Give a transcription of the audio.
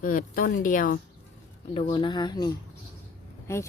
เกิดต้นเดียว ดูนะคะ นี่ ให้